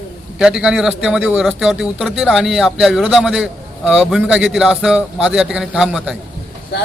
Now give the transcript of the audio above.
त्या ठिकाणी रस्त्यावरती उतरतील आणि आपल्या विरोधामध्ये भूमिका घेतील, असं माझं या ठिकाणी ठाम मत आहे.